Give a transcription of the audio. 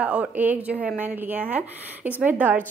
और एक जो है मैंने लिया है इसमें दालचीनी।